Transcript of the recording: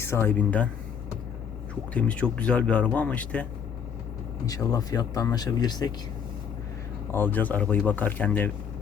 Sahibinden. Çok temiz, çok güzel bir araba ama işte inşallah fiyatta anlaşabilirsek alacağız. Arabayı bakarken de.